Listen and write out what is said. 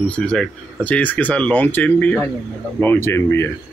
दूसरी साइड। अच्छा, इसके साथ लॉन्ग चेन भी है? हाँ जी, लॉन्ग चेन भी है।